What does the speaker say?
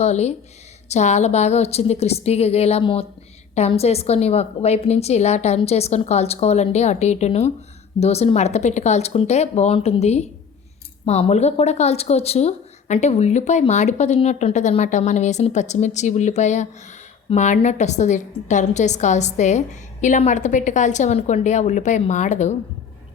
చాలా బాగా వచ్చింది క్రిస్పీగా. ఇలా టర్న్ చేసుకొని వైపు నుంచి ఇలా టర్న్ చేసుకొని కాల్చుకోవాలండి అటు ఇటును. దోశను మడత పెట్టి కాల్చుకుంటే బాగుంటుంది. మామూలుగా కూడా కాల్చుకోవచ్చు. అంటే ఉల్లిపాయ మాడిపోతున్నట్టు ఉంటుంది అనమాట. మనం వేసిన పచ్చిమిర్చి ఉల్లిపాయ మాడినట్టు వస్తుంది టర్న్ చేసి కాల్స్తే. ఇలా మడత పెట్టి కాల్చామనుకోండి ఆ ఉల్లిపాయ మాడదు.